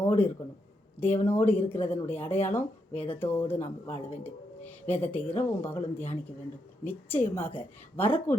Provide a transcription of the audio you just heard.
இருக்கணும். தேவனோடு இருக்கிறதனுடைய அடையாளம் வேதத்தோடு நாம் வாழ வேண்டும். வேதத்தை இரவும் பகலும் தியானிக்க வேண்டும். நிச்சயமாக வரக்கூடிய.